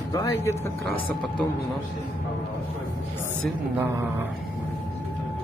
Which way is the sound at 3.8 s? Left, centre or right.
Centre.